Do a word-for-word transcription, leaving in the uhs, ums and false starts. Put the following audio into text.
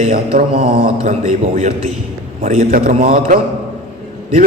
അത്രമാത്രം ദൈവം ഉയർത്തി. മറിയത്തെ അത്രമാത്രം. ദൈവം.